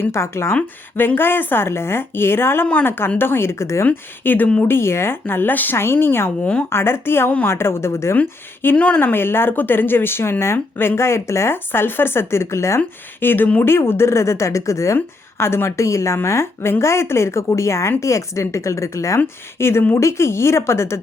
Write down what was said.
பார்க்கலாம். வெங்காய சாறில் ஏராளமான கந்தகம் இருக்குது. இது முடிய நல்லா ஷைனிங்காகவும் அடர்த்தியாகவும் மாற்ற உதவுது. இன்னொன்று நம்ம எல்லாருக்கும் தெரிஞ்ச விஷயம் என்ன, வெங்காயத்தில் சல்ஃபர் சத்து இருக்குல்ல, இது முடி உதிர்றதை தடுக்குது. அது மட்டும் இல்லாமல் வெங்காயத்தில் இருக்கக்கூடிய ஆன்டி ஆக்சிடென்ட்டுகள் இருக்குல்ல, இது முடிக்கு ஈரப்பதத்தை